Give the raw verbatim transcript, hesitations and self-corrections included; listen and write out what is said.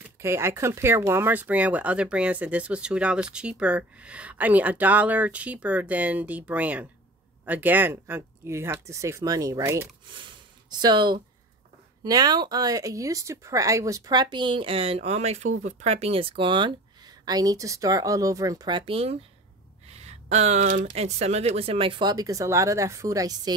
Okay, I compare Walmart's brand with other brands, and this was two dollars cheaper. I mean, a dollar cheaper than the brand. Again, you have to save money, right? So now uh, I used to pre- I was prepping, and all my food with prepping is gone. I need to start all over in prepping. Um, and some of it was in my fault because a lot of that food I saved.